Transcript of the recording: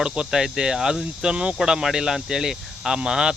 ನೋಡ್ಕೋತಾ ಇದ್ದೆ, ಅಂತನೂ ಕೂಡ ಮಾಡಿಲ್ಲ ಅಂತೇಳಿ ಆ ಮಹಾ.